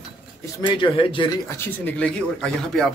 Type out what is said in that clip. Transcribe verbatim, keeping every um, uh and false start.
इसमें जो है जरी अच्छी से निकलेगी। और यहाँ पे आप।